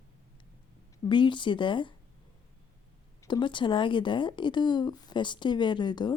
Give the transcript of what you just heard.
Beads ಇದೆ, ತುಂಬ ಚೆನ್ನಾಗಿದೆ. ಇದು ಫೆಸ್ಟಿವೇರ್ ಇದು.